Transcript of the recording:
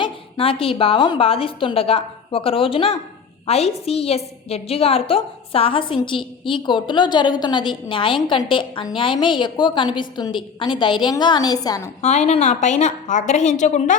నాకీ భావం బాధిస్తుండగా ఒకరోజున ICS జడ్జిగారితో సాహసించి ఈ కోర్టులో జరుగుతున్నది న్యాయం కంటే అన్యాయమే ఎక్కువ కనిపిస్తుంది అని ధైర్యంగా అనేశాను. ఆయన నాపైన ఆగ్రహించకుండా.